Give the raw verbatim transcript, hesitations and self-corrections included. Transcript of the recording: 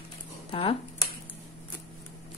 Tá?